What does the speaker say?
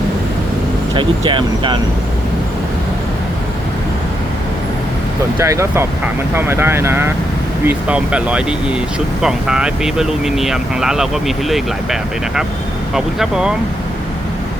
ใช้กุญแจเหมือนกัน สนใจก็สอบถามมันเข้ามาได้นะ V-Strom 800 DE ชุดกล่องท้ายปี๊บอลูมิเนียม ทางร้านเราก็มีให้เลือกอีกหลายแบบเลยนะครับ ขอบคุณครับผม